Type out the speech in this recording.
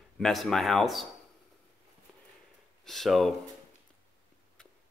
Mess in my house. So.